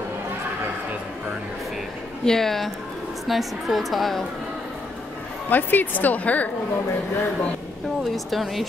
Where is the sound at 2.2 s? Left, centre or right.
Centre.